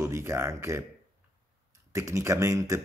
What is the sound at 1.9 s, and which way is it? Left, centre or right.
Speech, right.